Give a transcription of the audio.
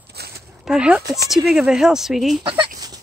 That hill, it's too big of a hill, sweetie.